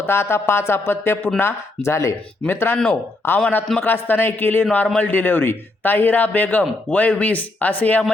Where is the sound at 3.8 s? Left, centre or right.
Left.